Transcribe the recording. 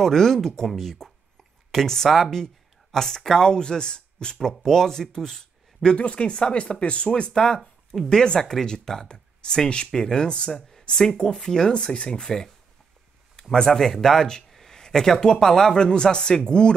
Orando comigo. Quem sabe as causas, os propósitos. Meu Deus, quem sabe esta pessoa está desacreditada, sem esperança, sem confiança e sem fé. Mas a verdade é que a tua palavra nos assegura.